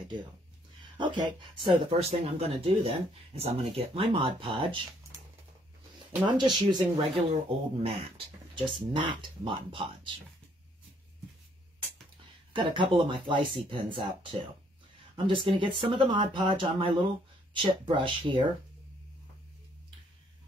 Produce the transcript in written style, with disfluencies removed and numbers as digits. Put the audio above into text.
Do. Okay, so the first thing I'm going to do then is I'm going to get my Mod Podge. And I'm just using regular old matte, just matte Mod Podge. I've got a couple of my Fleisy pins out too. I'm just going to get some of the Mod Podge on my little chip brush here.